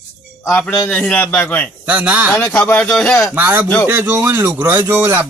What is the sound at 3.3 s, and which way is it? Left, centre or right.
Speech, right.